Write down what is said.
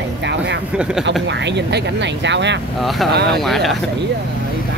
Sao ha? Ông ngoại nhìn thấy cảnh này sao ha? Ông ngoại bác sĩ y tá.